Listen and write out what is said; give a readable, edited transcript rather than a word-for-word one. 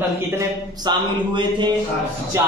कितने शामिल हुए थे?